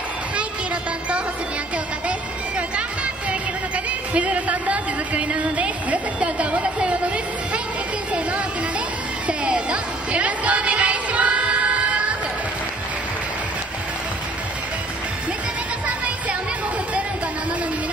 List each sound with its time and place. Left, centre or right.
2.0 s music: right
3.3 s a sound: right
8.1 s music: right